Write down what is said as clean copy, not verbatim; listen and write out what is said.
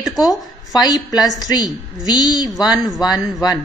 को 5 + 3 V1 1 1।